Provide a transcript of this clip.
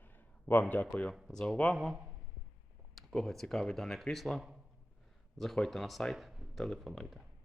Вам дякую за увагу. Кого цікавить дане крісло, заходьте на сайт, телефонуйте.